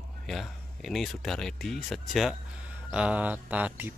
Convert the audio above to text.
ya. Ini sudah ready sejak tadi.